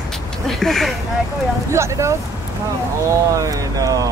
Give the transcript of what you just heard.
Alright, go on. You got the dog? Come on.